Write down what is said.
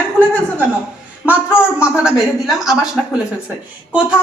খুলে ফেলছো কেন? মাত্র ওর মাথাটা বেঁধে দিলাম, আবার সেটা খুলে ফেলছে। কোথাও।